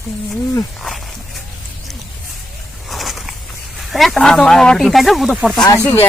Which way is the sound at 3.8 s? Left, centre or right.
Centre.